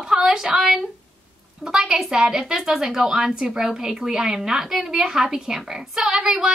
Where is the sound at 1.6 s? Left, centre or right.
Centre.